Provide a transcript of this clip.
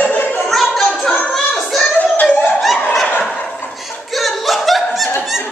The rat done turned around and said it. Good Lord.